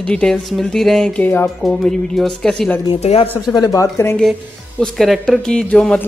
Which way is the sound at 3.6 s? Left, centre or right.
Left.